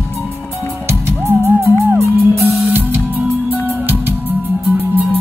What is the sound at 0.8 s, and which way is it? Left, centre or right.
Music, right.